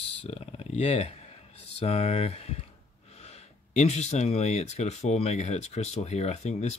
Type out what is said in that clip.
Yeah, so interestingly, it's got a 4 megahertz crystal here. I think this